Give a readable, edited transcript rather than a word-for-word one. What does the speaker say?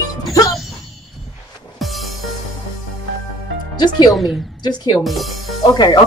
Just kill me. Just kill me. Okay.